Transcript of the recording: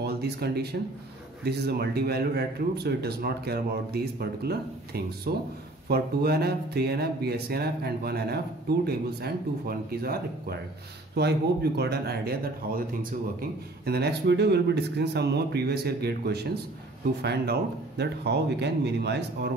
All these conditions. This is a multi-valued attribute, so it does not care about these particular things. So for 2NF, 3NF, BSNF and 1NF, 2 tables and 2 foreign keys are required. So I hope you got an idea that how the things are working. In the next video, we'll be discussing some more previous year GATE questions to find out that how we can minimize or